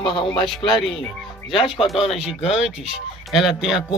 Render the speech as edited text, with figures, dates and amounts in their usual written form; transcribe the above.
Marrom mais clarinha. Já as codornas gigantes, ela tem a cor